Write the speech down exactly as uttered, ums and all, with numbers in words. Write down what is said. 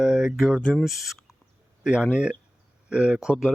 Gördüğümüz yani e, kodları.